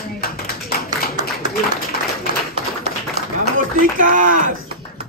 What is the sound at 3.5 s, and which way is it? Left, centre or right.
Speech, right.